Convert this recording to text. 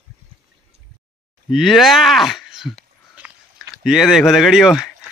ये देखो दगड़ियों।